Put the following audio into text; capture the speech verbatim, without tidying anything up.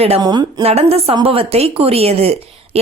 இடமும் நடந்த சம்பவத்தை கூறியது.